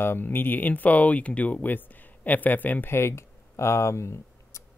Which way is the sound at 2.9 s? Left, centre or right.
Left.